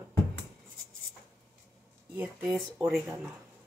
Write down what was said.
Y este es orégano.